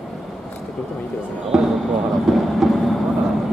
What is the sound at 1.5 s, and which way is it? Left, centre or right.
Speech, centre.